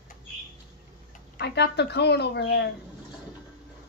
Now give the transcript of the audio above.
I got the cone over there.